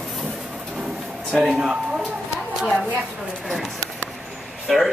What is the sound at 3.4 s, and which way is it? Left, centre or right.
Clip-clop, centre.